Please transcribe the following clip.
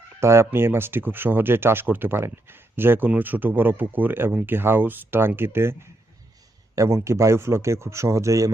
তাই আপনি এই মাছটি খুব সহজেই চাষ করতে পারেন যে কোনো ছোট বড় পুকুর এবং কি হাউস টাঙ্কিতে এবং কি বায়ুফ্লকে খুব সহজেই এই।